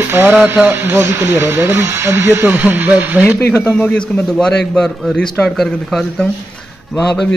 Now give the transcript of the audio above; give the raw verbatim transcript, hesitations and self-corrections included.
आ रहा था वो भी क्लियर हो जाएगा। अभी अब ये तो वहीं पे ही ख़त्म होगी। इसको मैं दोबारा एक बार रीस्टार्ट करके दिखा देता हूँ। वहाँ पे भी।